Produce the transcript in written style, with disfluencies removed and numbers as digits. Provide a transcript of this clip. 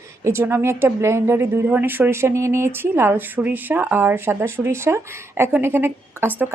এই জন্য আমি একটা ব্লেন্ডারে দুই ধরনের সরিষা নিয়ে নিয়েছি, লাল সরিষা আর সাদা সরিষা। এখন এখানে আস্ত।